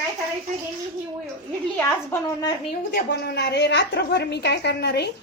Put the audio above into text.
काय करायचं हे, मी ही इडली आज बनवणार नाही, उद्या बनवणार आहे. रात्रभर मी काय करणार आहे?